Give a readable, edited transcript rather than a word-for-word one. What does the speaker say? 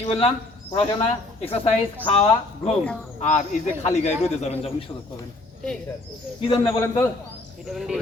কি বললাম? পড়াশোনা, এক্সারসাইজ, খাওয়া, ঘুম। আর এই যে খালি গায়ে রোদে যাবেন যখন সুযোগ পাবেন। কি জন্য বলেন তো?